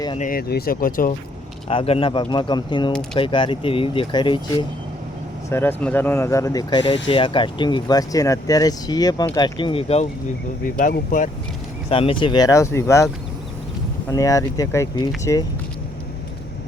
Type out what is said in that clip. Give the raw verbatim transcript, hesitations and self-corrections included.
અને જોઈ શકો છો, આગળના ભાગમાં કંપનીનું કંઈક આ રીતે વ્યૂ દેખાઈ રહ્યું છે. સરસ મજાનો નજારો દેખાઈ રહ્યો છે. આ કાસ્ટિંગ વિભાગ છે અને અત્યારે છીએ પણ કાસ્ટિંગ વિભાગ વિભાગ ઉપર. સામે છે વેરહાઉસ વિભાગ અને આ રીતે કંઈક વ્યૂ છે.